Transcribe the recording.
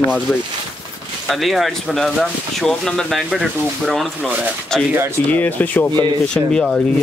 नवाज भाई। Ali Heights plaza, shop number 9/2, ground floor है। ठीक है, ये इस पे शॉप का लोकेशन भी आ गई है।